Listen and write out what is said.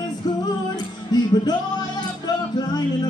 Is good, even though I have dark line in the